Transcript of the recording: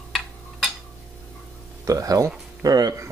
The hell? Alright,